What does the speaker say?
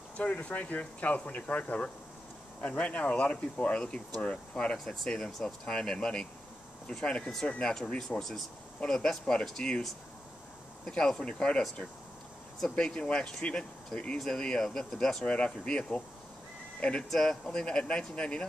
Tony DeFrank here, California Car Cover. And right now a lot of people are looking for products that save themselves time and money. As we're trying to conserve natural resources, one of the best products to use, the California Car Duster. It's a baked-in wax treatment to easily lift the dust right off your vehicle. And it's only at $19.99.